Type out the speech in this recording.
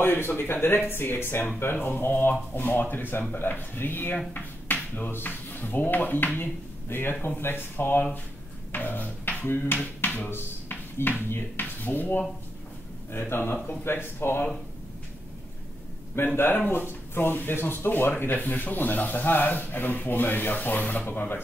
Ju liksom, vi kan direkt se exempel om a till exempel är 3 plus 2i, det är ett komplext tal. 7 plus i2 är ett annat komplext tal. Men däremot från det som står i definitionen att det här är de två möjliga formerna på komplexa.